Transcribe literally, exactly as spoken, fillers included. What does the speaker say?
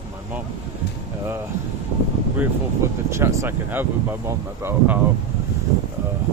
My mom. Uh, I'm grateful for the chats I can have with my mom about how uh,